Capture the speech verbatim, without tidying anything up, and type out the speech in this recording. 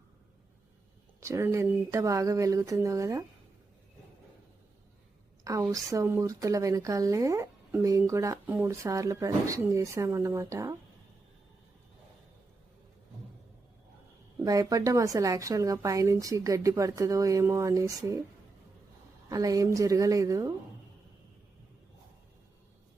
చూడండి ఎంత బాగా వెలుగుతుందో కదా. ఆ ఉత్సవమూర్తుల వెనకాలనే మేము కూడా మూడు సార్లు ప్రదక్షిణ చేసామన్నమాట. భయపడ్డాం అసలు యాక్చువల్గా, పైనుంచి గడ్డి పడుతుందో ఏమో అనేసి. అలా ఏం జరగలేదు.